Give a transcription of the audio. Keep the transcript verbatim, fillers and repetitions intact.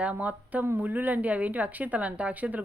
మొత్తం ముళ్ళులండి. అవేంటి అక్షింతలు అంట, అక్షింతలు.